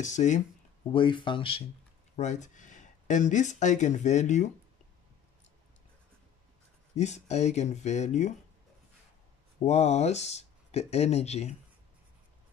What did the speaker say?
Same wave function, right? And this eigenvalue was the energy.